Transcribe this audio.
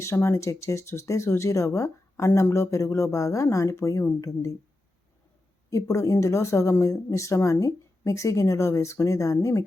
మిశ్రమాన్ని చెక్ చేసి చూస్తే సూజీ రవ్వ అన్నంలో పెరుగులో బాగా నానిపోయి ఉంటుంది. ఇప్పుడు ఇందులో సగం మిశ్రమాన్ని మిక్సీ గిన్నెలో వేసుకుని దాన్ని.